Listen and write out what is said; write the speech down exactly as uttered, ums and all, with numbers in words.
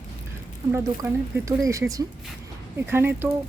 আমরা দোকানের ভেতরে এসেছি। এখানে তো।